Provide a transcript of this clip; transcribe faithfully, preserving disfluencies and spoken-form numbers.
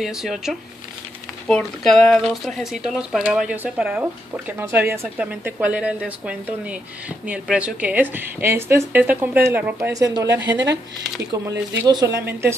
Dieciocho. Por cada dos trajecitos los pagaba yo separado porque no sabía exactamente cuál era el descuento ni, ni el precio que es. Este es. Esta compra de la ropa es en Dollar General y, como les digo, solamente